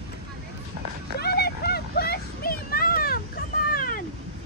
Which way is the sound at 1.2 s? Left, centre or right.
Left.